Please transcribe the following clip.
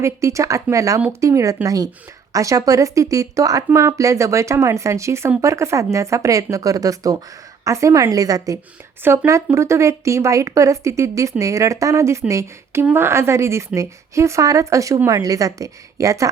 व्यक्तीच्या आत्म्याला मुक्ती मिळत नाही. अशा परिस्थितीत तो आत्मा आपल्या जवळच्या माणसांशी संपर्क साधण्याचा प्रयत्न करत असतो असे मानले जाते. स्वप्नात मृत व्यक्ती वाईट परिस्थितीत दिसणे, रडताना दिसणे किंवा आजारी दिसणे हे फारच अशुभ मानले जाते. याचा.